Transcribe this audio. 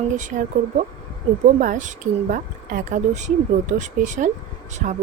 সঙ্গে শেয়ার করব উপবাস কিংবা একাদশী ব্রত স্পেশাল সাবু।